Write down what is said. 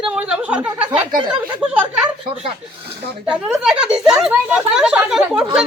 মরে যাবো। সরকার কাছে সরকার। সরকার সরকার। টাকা দিছে সরকার, সরকার।